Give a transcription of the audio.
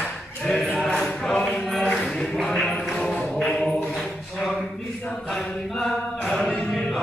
Ren er kommet, les voilà. Comme Mr. Talima.